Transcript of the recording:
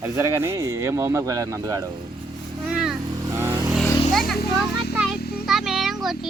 అది సరే కానీ ఏం హోంవర్క్ వెళ్ళారు నందుగాడు? Homework రాయిస్తుంటా madam.